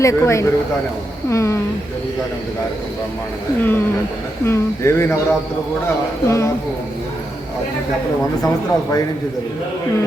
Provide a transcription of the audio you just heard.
ఎక్కువైంది. పెరుగుతూనే ఉంది, జరుగుతూనే ఉంది కార్యక్రమం బ్రహ్మాండంగా లేకుండా. దేవీ నవరాత్రులు కూడా దాదాపు చెప్పలే 100 సంవత్సరాల పై నుంచి జరుగుతుంది.